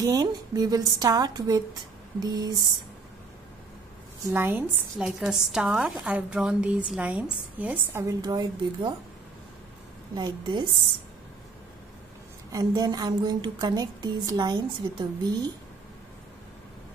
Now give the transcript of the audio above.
Again, we will start with these lines like a star. I have drawn these lines. Yes, I will draw it bigger like this. And then I'm going to connect these lines with a V.